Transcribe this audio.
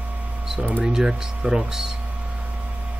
So I'm going to inject the rocks.